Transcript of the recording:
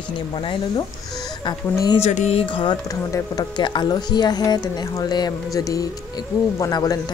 এইখিনি বনাই ল'লোঁ। আপুনি যদি ঘৰত প্ৰথমতে পটককৈ আলহী আহে, তেনেহ'লে যদি একো বনাবলৈ নাথাকে।